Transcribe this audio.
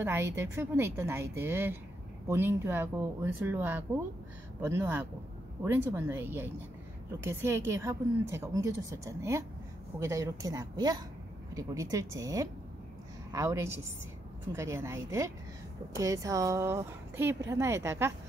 아이들, 풀분에 있던 아이들 모닝듀하고 온슬로하고 먼로하고 오렌지 먼로에 이 아이는 이렇게 세 개 화분 제가 옮겨줬었잖아요. 거기다 이렇게 놨고요. 그리고 리틀잼, 아우렌시스, 분가리안 아이들 이렇게 해서 테이블 하나에다가.